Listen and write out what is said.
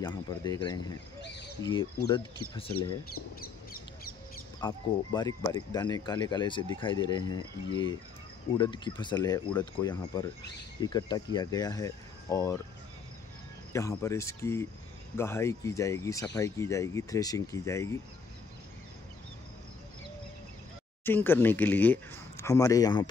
यहाँ पर देख रहे हैं ये उड़द की फसल है। आपको बारीक बारीक दाने काले काले से दिखाई दे रहे हैं। ये उड़द की फसल है। उड़द को यहाँ पर इकट्ठा किया गया है और यहाँ पर इसकी गहाई की जाएगी, सफाई की जाएगी, थ्रेशिंग की जाएगी। थ्रेशिंग करने के लिए हमारे यहाँ।